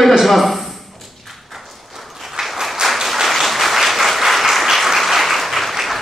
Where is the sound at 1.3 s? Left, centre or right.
Centre.